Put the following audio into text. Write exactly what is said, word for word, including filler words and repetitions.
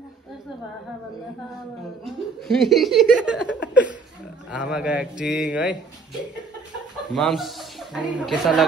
आमाको एक्टिङ है। माम्स, कैसा लगा?